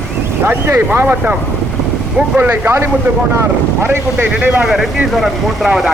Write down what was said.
தஞ்சை மாவட்டம் பூக்கொல்லை காளிமுத்து கோனார் மறைக்குட்டை நினைவாக ரெட்டீஸ்வரன் மூன்றாவதாக.